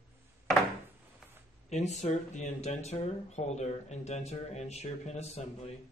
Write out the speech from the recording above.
Insert the indenter holder, indenter, and shear pin assembly